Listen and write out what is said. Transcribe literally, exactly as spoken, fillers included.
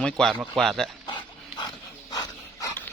ไม้กวาดมากวาดแล้ว